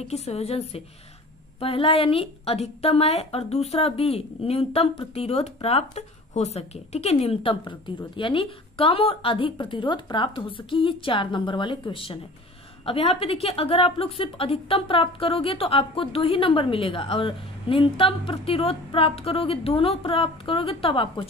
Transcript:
के संयोजन से पहला यानी अधिकतम आय और दूसरा बी न्यूनतम प्रतिरोध प्राप्त हो सके। ठीक है, न्यूनतम प्रतिरोध यानी कम और अधिक प्रतिरोध प्राप्त हो सके, ये 4 नंबर वाले क्वेश्चन है। अब यहाँ पे देखिए, अगर आप लोग सिर्फ अधिकतम प्राप्त करोगे तो आपको 2 ही नंबर मिलेगा और न्यूनतम प्रतिरोध प्राप्त करोगे, दोनों प्राप्त करोगे तब आपको।